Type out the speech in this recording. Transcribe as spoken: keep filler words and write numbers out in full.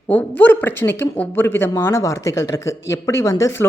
ஒவ்வொரு பிரச்சனைக்கும் ஒவ்வொரு விதமான வார்த்தைகள் இருக்குது. எப்படி வந்து ஸ்லோ.